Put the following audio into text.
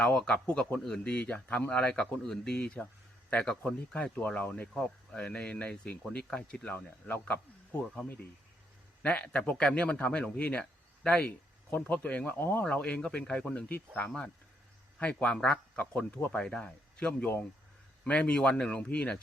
เรากลับพูดกับคนอื่นดีจ้ะทำอะไรกับคนอื่นดีจ้ะแต่กับคนที่ใกล้ตัวเราในครอบในสิ่งคนที่ใกล้ชิดเราเนี่ย เรากลับพูดกับเขาไม่ดี นะแต่โปรแกรมเนี้ยมันทำให้หลวงพี่เนี่ยได้ค้นพบตัวเองว่าอ๋อเราเองก็เป็นใครคนหนึ่งที่สามารถ ให้ความรักกับคนทั่วไปได้ เชื่อมโยง แม้มีวันหนึ่งหลวงพี่เนี่ย